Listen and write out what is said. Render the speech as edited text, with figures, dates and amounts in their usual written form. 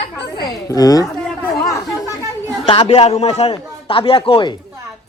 তাবিয়া রুমাইসা, তাবিয়া কই?